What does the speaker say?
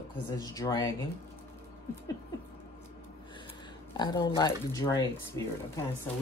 Because it's dragging. I don't like the drag spirit, okay? So